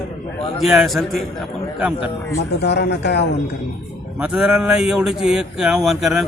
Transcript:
जे असेल ते आपण काम करणार. मतदारांना काय आव्हान करणार? मतदारांना एवढेच एक आव्हान करणार.